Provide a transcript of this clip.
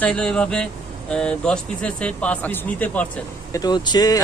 চাইলে এভাবে 10 পিসের সেট 5 পিস নিতে পারছেন। এটা হচ্ছে।